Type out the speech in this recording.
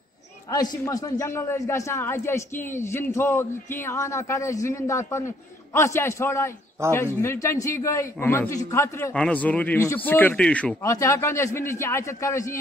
اَسہِ چھِ مثلاً جنگل ٲسۍ گژھان، اَتہِ ٲسۍ کینٛہہ زِنۍ تھوٚو، کینٛہہ آنا کَرٕ أسۍ زٔمیٖندار پَنُن، اَتھ چھِ اَسہِ تھوڑا، کیٛازِ مِلٹنسی گٔے، یِمَن تہِ چھُ خطرٕ۔ اہن حظ، ضروٗری، یہِ چھُ پوٚز۔ Security issue. اَتھ ہٮ۪کو نہٕ أسۍ ؤنِتھ کینٛہہ، اَتٮ۪تھ کَرو أسۍ۔